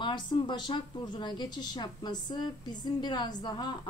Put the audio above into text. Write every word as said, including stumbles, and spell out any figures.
Mars'ın Başak Burcu'na geçiş yapması bizim biraz daha